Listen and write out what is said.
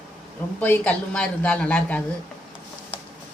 ரொம்பயும் கல் மாதிரி இருந்தாலும் நல்லா இருக்காது.